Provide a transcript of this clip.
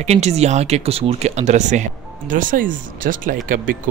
Second चीज़ यहाँ के कसूर के अंदरसे हैं। Andarsa is just like a big